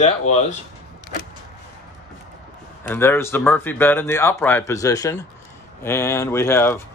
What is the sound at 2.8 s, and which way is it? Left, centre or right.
Speech, centre.